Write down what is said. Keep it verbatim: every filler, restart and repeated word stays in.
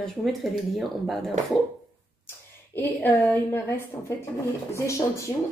Je vous mettrai les liens en barre d'infos. Et euh, il me reste en fait les échantillons.